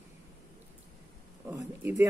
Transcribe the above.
Olha, e vem